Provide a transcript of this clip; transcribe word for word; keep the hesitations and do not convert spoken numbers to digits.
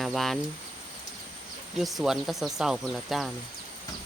หวาน อยู่สวนแต่เช้าๆพุ่นละจ้านี่